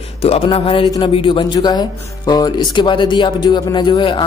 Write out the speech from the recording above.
तो अपना फाइनल इतना वीडियो बन चुका है। और इसके बाद यदि आप जो अपना जो है।